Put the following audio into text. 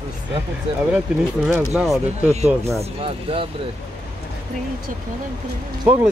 A brate, nisam ja znao da je to to, znači. Ma da bre. Priča pa nam. Pogledaj.